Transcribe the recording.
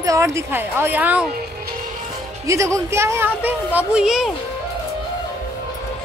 पे और दिखाए, आओ यहाँ आओ। ये देखो क्या है यहाँ पे बाबू, ये।